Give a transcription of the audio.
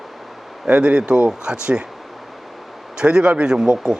애들이 또 같이 돼지갈비 좀 먹고.